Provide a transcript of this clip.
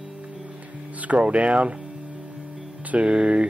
Scroll down to